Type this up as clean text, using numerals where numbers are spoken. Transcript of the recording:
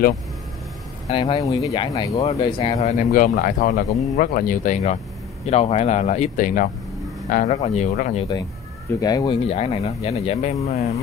Luôn. Anh em thấy nguyên cái giải này của DCA thôi, anh em gom lại thôi là cũng rất là nhiều tiền rồi, chứ đâu phải là ít tiền đâu. Rất là nhiều tiền. Chưa kể nguyên cái giải này nữa, giải này giải mấy.